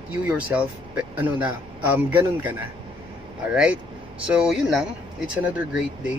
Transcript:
You yourself, ano na, ganun ka na. Alright? So, yun lang. It's another great day.